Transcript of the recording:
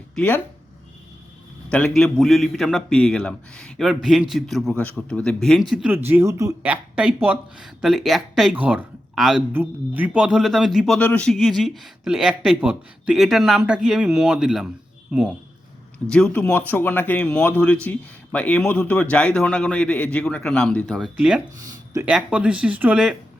Clear? তাহলে গেলে বুলীয় লিপিটা আমরা পেয়ে গেলাম। এবার ওয়েন চিত্র প্রকাশ করতে হবে। তো ওয়েন চিত্র যেহেতু একটাই পথ, তাহলে একটাই ঘর, আর দ্বিপদ হলে তো আমি দ্বিপদেরও শিখিয়েছি, তাহলে একটাই পথ। তো এটার নামটা কি আমি ম দিলাম, ম। যেহেতু মৎস্যকন্যাকে আমি ম ধরেছি বা এমও ধরতে পারি, যাই ধরো না কেন, এটা যে কোনো একটা নাম দিতে হবে। ক্লিয়ার? তো এক পদ বিশিষ্ট হলে।